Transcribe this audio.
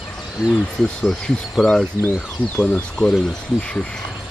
Ulice so čisto prazne, hupana skoraj ne slišiš.